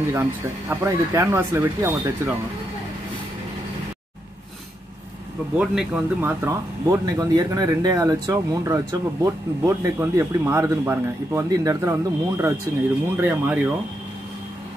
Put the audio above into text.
காமிச்சிட்டேன். அப்புறம் இது கேன்வாஸில் வெட்டி அவங்க தைச்சிடுவாங்க. இப்போ போட் நெக் வந்து மாத்திரம். போட் நெக் வந்து ஏற்கனவே 2.25 லட்சம் 3.5 லட்சம். இப்போ போட் நெக் வந்து எப்படி மாறுதுன்னு பாருங்கள். இப்போ வந்து இந்த இடத்துல வந்து 3.5 வச்சுங்க, இது 3.5 மாறிடும்.